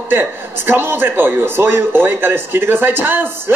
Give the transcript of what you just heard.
って掴もうぜという、そういう応援歌です。聞いてください。チャンス。